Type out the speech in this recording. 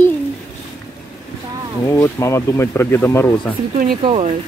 Вот, мама думает про Деда Мороза. Святой Николай.